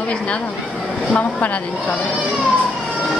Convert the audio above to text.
No veis nada. Vamos para adentro, a ver.